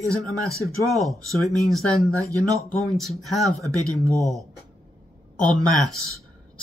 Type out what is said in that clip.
Isn't a massive draw, so it means then that you're not going to have a bidding war en masse.